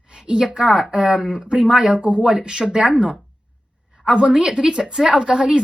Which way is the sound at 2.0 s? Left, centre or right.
Right.